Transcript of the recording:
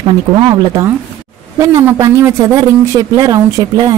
பண்ணிக்குவோம், அவ்வளோதான். தென் நம்ம பண்ணி வச்சதை ரிங் ஷேப்பில் ரவுண்ட் ஷேப்பில்.